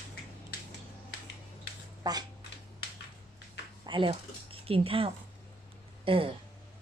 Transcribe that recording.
ไป ไปเร็ว กินข้าว เออ